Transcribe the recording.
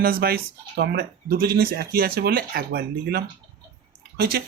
-22। তো আমরা দুটো জিনিস একই আছে বলে একবার লিখলাম, হয়েছে।